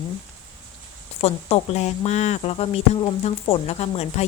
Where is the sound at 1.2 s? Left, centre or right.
Centre.